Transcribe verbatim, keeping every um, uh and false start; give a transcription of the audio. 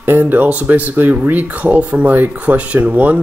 And also basically recall for my question one.